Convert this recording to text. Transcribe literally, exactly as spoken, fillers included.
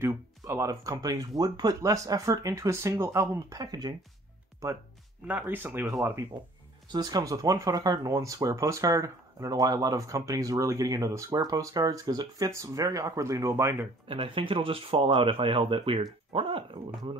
Do a lot of companies would put less effort into a single album packaging, but not recently with a lot of people. So this comes with one photocard and one square postcard. I don't know why a lot of companies are really getting into the square postcards, because it fits very awkwardly into a binder. And I think it'll just fall out if I held it weird. Or not. Who knows?